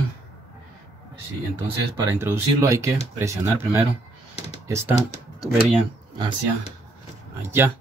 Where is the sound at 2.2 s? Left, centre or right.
Centre.